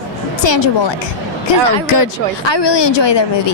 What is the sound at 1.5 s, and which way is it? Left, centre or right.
A woman's voice, left.